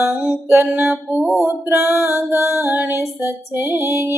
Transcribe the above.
શંકરના પુત્ર ગણેશ છે.